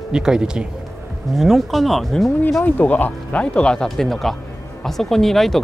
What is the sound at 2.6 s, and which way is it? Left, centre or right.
Speech, left.